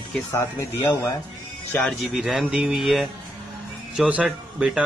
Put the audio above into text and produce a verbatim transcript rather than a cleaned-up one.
के साथ में दिया हुआ है। चार G B RAM दी हुई है, चौसठ बेटा।